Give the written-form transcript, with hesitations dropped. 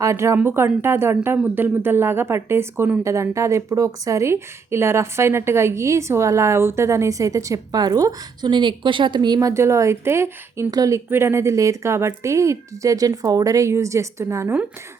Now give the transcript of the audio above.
ఆ డ్రమ్ము కంట అదంట ముద్దలు ముద్దల్లాగా పట్టేసుకొని ఉంటుందంట. అది ఎప్పుడో ఒకసారి ఇలా రఫ్ అయినట్టుగా అయ్యి సో అలా అవుతుంది అనేసి అయితే చెప్పారు. సో నేను ఎక్కువ శాతం ఈ మధ్యలో అయితే ఇంట్లో లిక్విడ్ అనేది లేదు కాబట్టి డిటర్జెంట్ పౌడరే యూజ్ చేస్తున్నాను.